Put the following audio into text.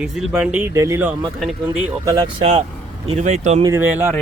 Diesel బండి ఢిల్లీలో అమ్మకానికి ఉంది. 1,29,000.